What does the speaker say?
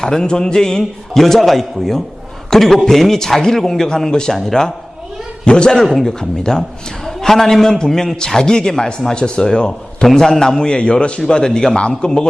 다른 존재인 여자가 있고요. 그리고 뱀이 자기를 공격하는 것이 아니라 여자를 공격합니다. 하나님은 분명 자기에게 말씀하셨어요. 동산나무의 여러 실과들 네가 마음껏 먹을.